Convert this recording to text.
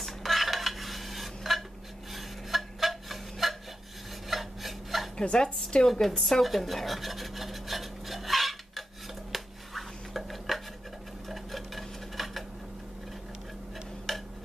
Because that's still good soap in there.